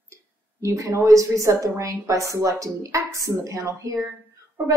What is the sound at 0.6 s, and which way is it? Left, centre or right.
A woman's voice, right.